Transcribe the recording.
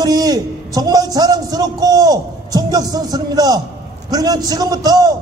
정말 자랑스럽고 존경스럽습니다. 그러면 지금부터.